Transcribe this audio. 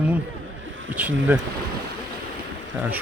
İçinde. Yani.